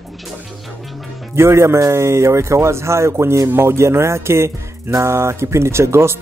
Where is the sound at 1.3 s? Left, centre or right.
Right.